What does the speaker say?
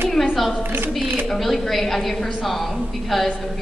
Thinking to myself, this would be a really great idea for a song because it would be